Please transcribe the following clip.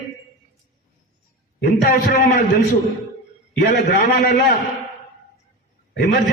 ఎంత అవసరమో మనకు తెలుసు. ఇవాళ గ్రామాలలో ఎమర్జెన్సీ.